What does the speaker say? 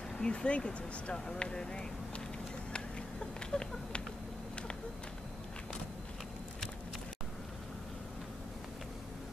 You think it's a star, but it ain't.